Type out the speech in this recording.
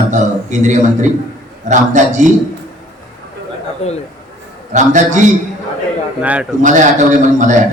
केंद्रीय मंत्री रामदासजी, रामदासजी. नाही आठवत. तुम्हाला आठवले म्हणून मला.